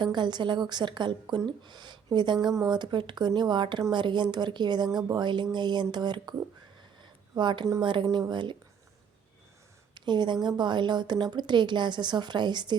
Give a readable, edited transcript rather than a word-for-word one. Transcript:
కలిసేలాగా ఒకసారి కలుపుకుని ఈ విధంగా మూత పెట్టుకుని వాటర్ మరిగేంత వరకు, ఈ విధంగా బాయిలింగ్ అయ్యేంత వరకు వాటర్ని మరగనివ్వాలి. ఈ విధంగా బాయిల్ అవుతున్నప్పుడు 3 glasses of rice.